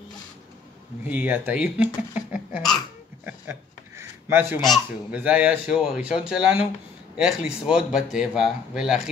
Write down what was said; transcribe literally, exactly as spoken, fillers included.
יהיה טעים. משהו משהו. וזה היה השיעור הראשון שלנו, איך לשרוד בטבע ולהכין.